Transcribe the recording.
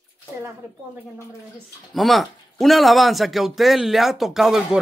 Se la responde en el nombre de Jesús. Mamá, una alabanza que a usted le ha tocado el corazón.